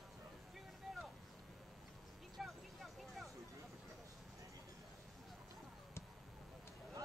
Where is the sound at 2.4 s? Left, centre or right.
Centre.